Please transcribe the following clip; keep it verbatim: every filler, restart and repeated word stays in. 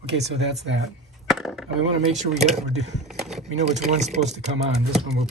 Okay, so that's that. Now we wanna make sure we get, we know which one's supposed to come on. This one will.